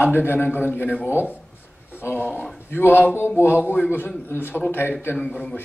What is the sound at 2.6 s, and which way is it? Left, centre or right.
A man's voice, left.